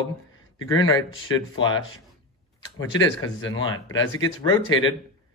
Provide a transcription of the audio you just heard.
The green light should flash, which it is because it's in line. But as it gets rotated,